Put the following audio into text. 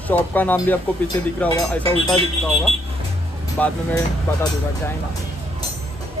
Shop का नाम भी आपको पीछे दिख रहा होगा, ऐसा उल्टा दिखता होगा, बाद में मैं बता दूंगा क्या है नाम।